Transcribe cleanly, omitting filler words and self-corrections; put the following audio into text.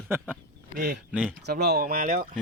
นี่ นี่ สำรองออกมาแล้ว